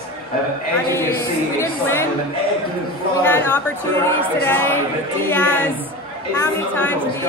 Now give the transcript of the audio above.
I mean, we didn't win. We had opportunities today. Diaz, how many times did he